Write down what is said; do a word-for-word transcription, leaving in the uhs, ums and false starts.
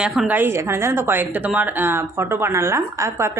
এখন গাইজ এখানে জানো তো কয়েকটা তোমার ফটো বানালাম আর কয়েকটা।